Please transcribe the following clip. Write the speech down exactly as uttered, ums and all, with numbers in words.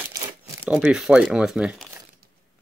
Don't be fighting with me.